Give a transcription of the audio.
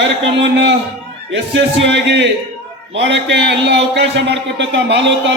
ಕಾರ್ಯಕ್ರಮವನ್ನು ಯಶಸ್ವಿಯಾಗಿ ಮಾಡಕ್ಕೆ ಎಲ್ಲ ಅವಕಾಶ ಮಾಡಿಕೊಟ್ಟಂತ ಮಾಲೂರು.